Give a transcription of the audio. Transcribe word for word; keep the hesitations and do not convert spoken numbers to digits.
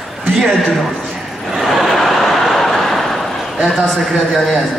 Biedroń. Eta sekret ja nie znam.